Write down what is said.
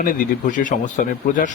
দিলীপ ঘোষের সমর্থনে প্রচার।